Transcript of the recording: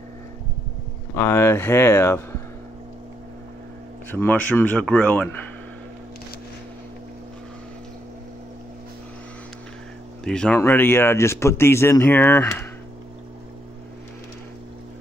I have some mushrooms are growing. These aren't ready yet. I just put these in here.